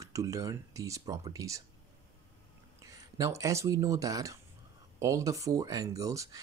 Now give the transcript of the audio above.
To learn these properties. Now, as we know that all the four angles